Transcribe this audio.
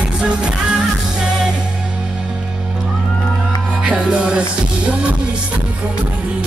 Grande. E allora sì, io non mi stanco mai di